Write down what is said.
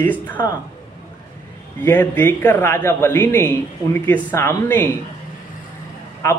था। यह देखकर राजा बलि ने उनके सामने।